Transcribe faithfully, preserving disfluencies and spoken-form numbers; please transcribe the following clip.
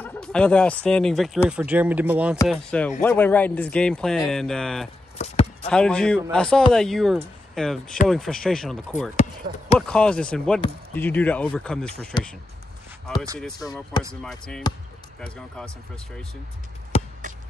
Another outstanding victory for Jeremy Dimalanta. So what went right in this game plan, and uh, how did you? I saw that you were uh, showing frustration on the court. What caused this, and what did you do to overcome this frustration? Obviously, they score more points than my team. That's gonna cause some frustration.